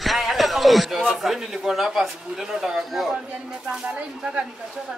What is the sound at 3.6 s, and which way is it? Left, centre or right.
Speech, centre.